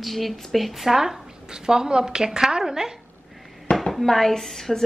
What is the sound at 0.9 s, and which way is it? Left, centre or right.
A woman's voice, centre.